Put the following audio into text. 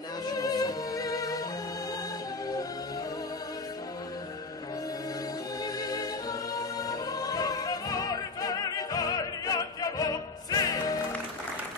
National. Alla morte l'Italia chiamò, sì!